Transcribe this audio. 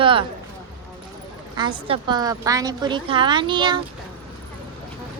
આજ તો પાણીપુરી ખાવાની.